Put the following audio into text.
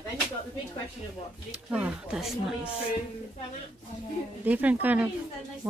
Then you've got the big question of what. Oh, that's nice. Different kind of.